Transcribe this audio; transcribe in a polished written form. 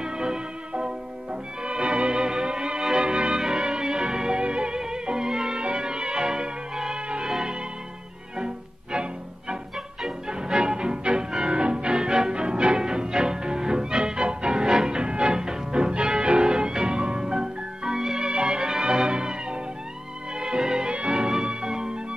(no speech)